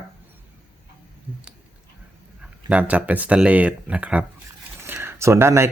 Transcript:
ด้ามจับเป็นสแตนเลสนะครับ ส่วนด้านใน